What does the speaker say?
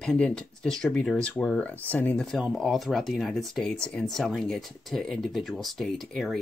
Distributors were sending the film all throughout the United States and selling it to individual state areas.